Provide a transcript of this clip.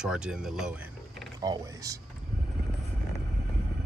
Charge it in the low end, always.